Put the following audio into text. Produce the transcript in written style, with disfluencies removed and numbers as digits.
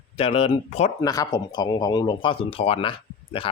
เจริญพจน์นะครับผมของหลวงพ่อสุนทรนะ